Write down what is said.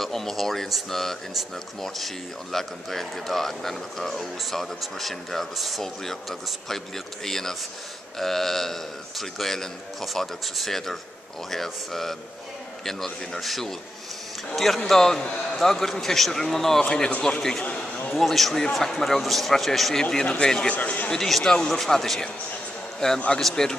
Iomaitheoirí ins na comórtaisí an leagan Gaeilge dá n-ainmneacha a úsáid agus mar sin de agus fógraíocht agus poiblíocht a dhéanamh trí Ghaelainn chomh fada agus is féidir ó thaobh aon rud a bhíonn ar siúl. Déarfainn dá gcuirfinn ceist ar an ngnáthdhuine i gCorcaigh an gcualais riamh faic mar gheall ar Straitéis 20 Bliain na Gaeilge, bheidís dall ar fad uirthi. Agus b'fhéidir.